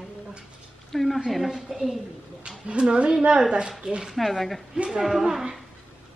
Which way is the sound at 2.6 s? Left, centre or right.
Right.